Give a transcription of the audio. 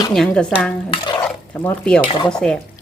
หยังก็สร้างค่ะ ถ้าบ่เปรี้ยวก็บ่แซ่บ